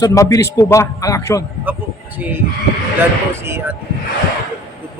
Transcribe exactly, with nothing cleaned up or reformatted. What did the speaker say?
Mabilis po ba ang aksyon? Opo, kasi lalo po si ating.